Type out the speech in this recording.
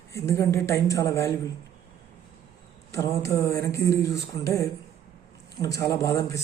ఎందుకంటే టైం చాలా వాల్యుబుల్. తర్వాత వెనక్కి తిరిగి చూసుకుంటే మనకు చాలా బాధ అనిపిస్తుంది.